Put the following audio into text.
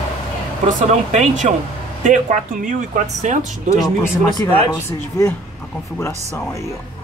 Processador Pentium T4400, 2000 de velocidade. Aqui, galera, pra vocês verem a configuração aí, ó.